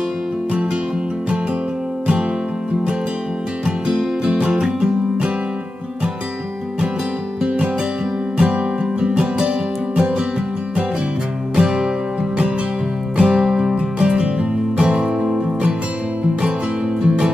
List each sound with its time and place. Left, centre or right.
3.6 s music: centre
7.4 s music: right
11.5 s music: centre
13.2 s music: centre
13.7 s music: right
17.0 s music: right